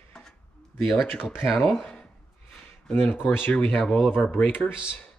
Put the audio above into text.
The electrical panel. And then of course here we have all of our breakers.